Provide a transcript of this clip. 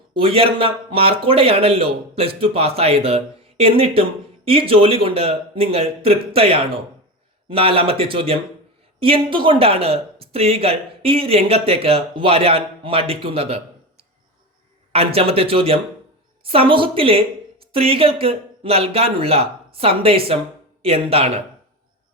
ഉയർന്ന മാർക്കോടെയാണല്ലോ +2 പാസ്സായത്. എന്നിട്ടും ഈ ജോലി കൊണ്ട് നിങ്ങൾ തൃപ്തയാണോ? നാലാമത്തെ ചോദ്യം, എന്തുകൊണ്ടാണ് സ്ത്രീകൾ ഈ രംഗത്തേക്ക് വരാൻ മടിക്കുന്നത്? അഞ്ചാമത്തെ ചോദ്യം, സമൂഹത്തിലെ സ്ത്രീകൾക്ക് നൽകാനുള്ള സന്ദേശം എന്താണ്?